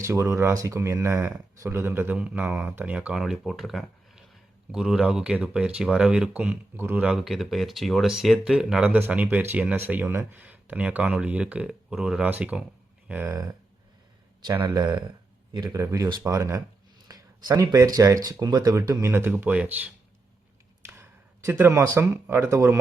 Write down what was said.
ஒரு ஒரு ராசிக்கும் என்ன சொல்லுதுன்றதும் நான் தனியாக காணொளி போட்டிருக்கேன். குரு ராகு கேது பயிற்சி வரவிருக்கும் குரு ராகு கேது பயிற்சியோடு சேர்த்து நடந்த சனி பயிற்சி என்ன செய்யும்னு தனியாக காணொளி இருக்குது. ஒரு ஒரு ராசிக்கும் நீங்கள் சேனலில் இருக்கிற வீடியோஸ் பாருங்கள். சனி பயிற்சி ஆயிடுச்சு, கும்பத்தை விட்டு மீனத்துக்கு போயாச்சு. சித்திரை மாதம் அடுத்த ஒரு